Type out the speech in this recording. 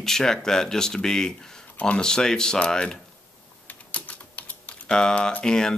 Check that just to be on the safe side. And